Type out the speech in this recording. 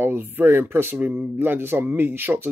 I was very impressed with him, landed some meaty shots.